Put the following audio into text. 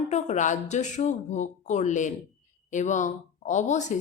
রাজ্য সুখ ভোগ করলেন এবং অবশেষে।